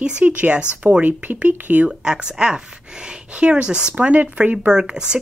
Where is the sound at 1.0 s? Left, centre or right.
Right.